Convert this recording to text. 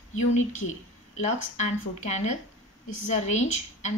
Unit key, lux and footcandle. This is a range and